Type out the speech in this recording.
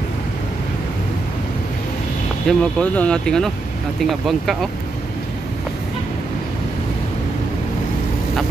Yan mga kaudol, ang ating ano, ating bangka oh.